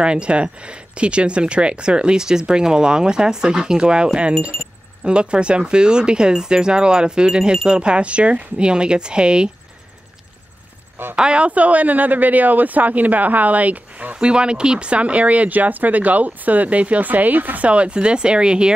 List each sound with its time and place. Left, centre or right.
0.0 s speech: right
11.1 s speech: right
14.1 s speech: right
17.6 s speech: right